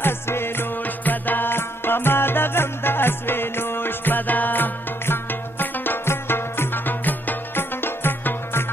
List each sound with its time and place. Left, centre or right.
0.0 s music: left